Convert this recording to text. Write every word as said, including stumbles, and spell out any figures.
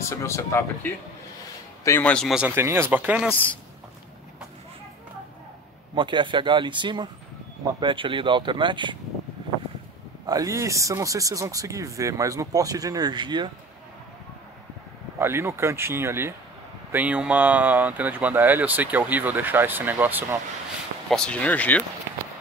Esse é meu setup aqui. Tenho mais umas anteninhas bacanas. Uma Q F H ali em cima, uma patch ali da Alternet. Ali, eu não sei se vocês vão conseguir ver, mas no poste de energia, ali no cantinho ali, tem uma antena de banda L. Eu sei que é horrível deixar esse negócio no poste de energia.